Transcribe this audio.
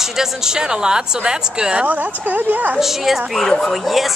She doesn't shed a lot, so that's good. Oh, that's good, yeah. She is beautiful. Yes.